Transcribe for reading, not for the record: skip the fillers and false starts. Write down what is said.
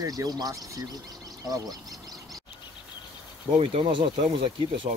Perder o máximo possível a lavoura. Bom, então nós notamos aqui, pessoal,